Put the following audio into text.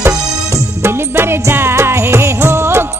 दिल बरदा है हो।